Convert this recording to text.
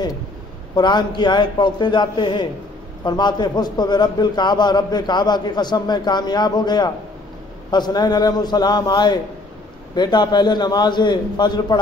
कुरान की आयत पढ़ते जाते हैं, फरमाते फुज़्तु बिरब्बिल काबा, रब्ब काबा की कसम मैं कामयाब हो गया। हसनैन अलैहिस्सलाम आए, बेटा पहले नमाज फज्र पढ़।